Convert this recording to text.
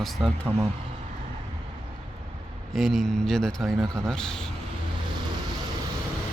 Tamam. En ince detayına kadar.